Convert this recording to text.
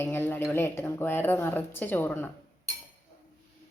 നല്ല അടിപൊളിയായിട്ട് നമുക്ക് വയറ് നിറച്ച് ചോറുണ്ണാം.